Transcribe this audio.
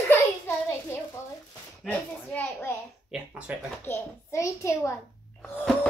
It smells like nail polish. Is this the right way? Yeah, that's right way. Okay, 3, 2, 1.